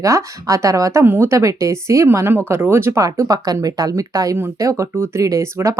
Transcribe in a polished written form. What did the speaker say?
ఆ తర్వాత మూత పెట్టేసి మనం ఒక రోజు పాటు పక్కన పెట్టాలి. మీకు టైం ఉంటే ఒక 2-3 డేస్ కూడా.